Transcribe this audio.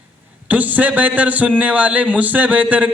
तुझसे बेहतर सुनने वाले, मुझसे बेहतर।